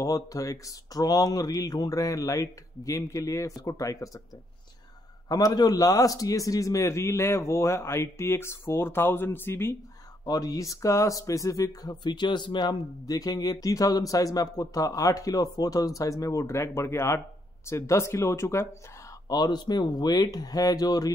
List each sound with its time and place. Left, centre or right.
0.0 s a man's voice: left
5.3 s a man's voice: left
10.2 s speech: left
19.2 s speech: left